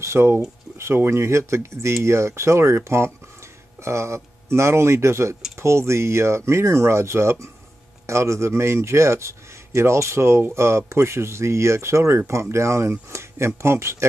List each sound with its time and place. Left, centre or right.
0.0 s speech: right